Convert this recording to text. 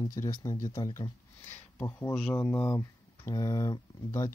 Интересная деталька. Похожа на датчик.